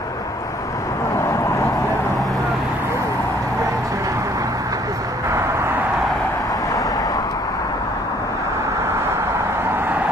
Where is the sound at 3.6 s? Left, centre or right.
Right.